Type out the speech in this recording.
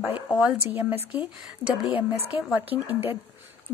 By all GMSK, WMSK working in their.